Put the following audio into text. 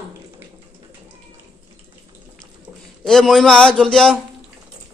ଏ ମହିମା, ଆ, ଜଲଦି ଆ।